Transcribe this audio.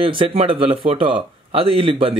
Set ಮಾಡಿದ್ವಲ್ಲ photo, ಅದು ಇಲ್ಲಿಗೆ ಬಂದಿದೆ.